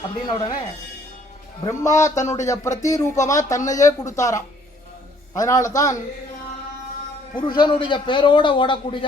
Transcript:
அப்படின்னு உடனே பிரம்மா தன்னுடைய பிரதிரூபமாக தன்னையே கொடுத்தாராம். அதனால தான் புருஷனுடைய பேரோட ஓடக்கூடிய